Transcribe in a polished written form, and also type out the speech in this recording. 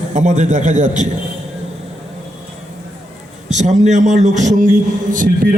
আমাদের দেখা যাচ্ছে। সামনে আমার লোকসঙ্গীত শিল্পীরা।